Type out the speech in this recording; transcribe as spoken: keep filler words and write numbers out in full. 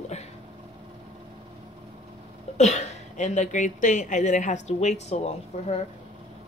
And the great thing, I didn't have to wait so long for her.